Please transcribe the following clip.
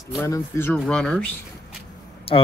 Linens, these are runners.